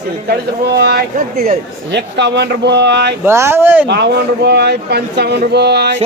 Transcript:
40 रुपये. 47. 51 रुपये. 52. 52 रुपये, 55 रुपये.